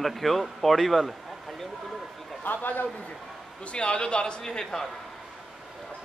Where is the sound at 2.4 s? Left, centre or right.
Left.